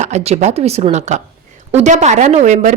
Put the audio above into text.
अजिबात विसरू नका. उद्या 12 नोव्हेंबर.